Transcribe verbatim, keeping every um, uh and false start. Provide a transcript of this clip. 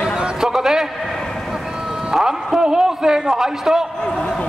そこで安保法制の廃止と。